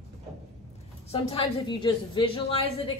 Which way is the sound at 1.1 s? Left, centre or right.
Centre.